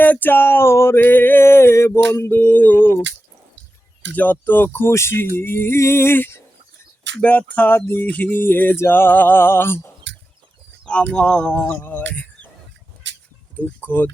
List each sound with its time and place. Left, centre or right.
0.0 s speech: left
4.1 s speech: left
7.2 s music: left
7.8 s speech: left
10.8 s speech: centre
11.8 s speech: left
13.6 s music: left